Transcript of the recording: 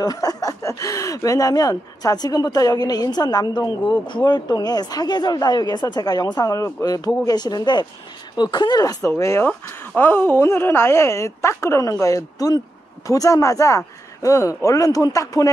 왜냐면 자, 지금부터 여기는 인천 남동구 구월동의 사계절 다육에서 제가 영상을 보고 계시는데 큰일 났어. 왜요? 오늘은 아예 딱 그러는 거예요. 눈 보자마자 얼른 돈 딱 보내.